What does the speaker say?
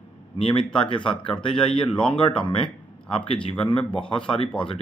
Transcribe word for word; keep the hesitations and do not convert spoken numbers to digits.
नियमितता के साथ करते जाइए। लॉन्गर टर्म में आपके जीवन में बहुत सारी पॉजिटिव।